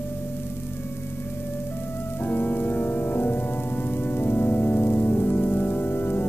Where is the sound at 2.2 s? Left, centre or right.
Left.